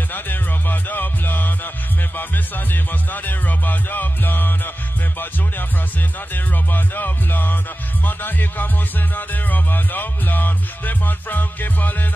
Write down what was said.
Inna the rubber dub land. Remember Mr. Demus inna the rubber dub land. Remember Junior Frost inna the rubber dub land. Man a Ikamus inna the rubber dub land. The man from Kipal.